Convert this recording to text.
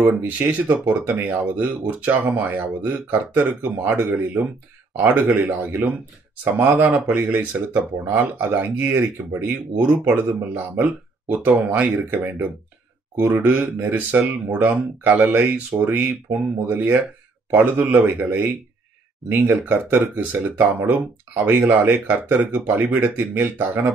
ஒருவன் விசேஷித்த பொருத்தனையாவது உற்சாகமாயாவது கர்த்தருக்கு மாடுகளிலும் ஆடுகளிலாகிலும் சமாதான பலிகளை செலுத்த போனால் அது அங்கீகரிக்கும்படி ஒரு பழுதுமில்லாமல் உத்தமமாய் இருக்க வேண்டும். குருடு, நெரிசல், முடம், கலலை, சொறி, புண் முதலிய பழுதுள்ளவைகளை நீங்கள் கர்த்தருக்கு செலுத்தாமலும் அவைகளாலே கர்த்தருக்கு பலிபீடத்தின் மேல் தகன